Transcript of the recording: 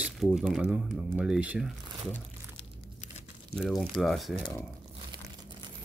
Po ng ano, ng Malaysia. Ito. Dalawang klase. Oh.